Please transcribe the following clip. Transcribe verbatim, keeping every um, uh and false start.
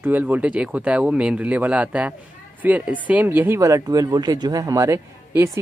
Twelve voltage एक होता है वो मेन रिले वाला आता है। फिर सेम यही वाला ट्वेल्व वोल्टेज जो है हमारे ए सी।